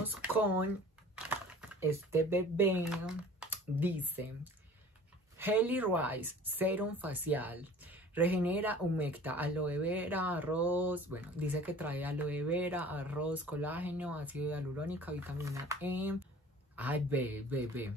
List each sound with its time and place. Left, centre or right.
0.0 s speech: centre
5.4 s a woman's voice: centre